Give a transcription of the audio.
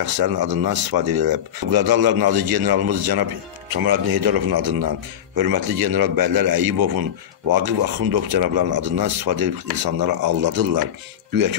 Şəxslərin adından istifadə edirlər. Fövqəladə Hallar Naziri generalımız cənab Kamaladdin Heydərovun adından, hörmətli general Bəylər Əyyubovun, Vaqif Axundov cənablarının adından istifadə edib insanları aldadırlar. Güya ki,